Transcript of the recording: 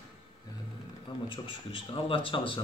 Yani ama çok şükür işte Allah çalışan.